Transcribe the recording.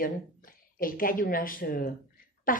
El que hay unas páginas.